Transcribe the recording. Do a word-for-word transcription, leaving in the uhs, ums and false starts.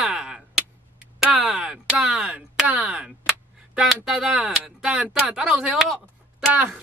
딴, 딴, 딴, 딴, 따단, 딴, 딴, 따라오세요. 딴.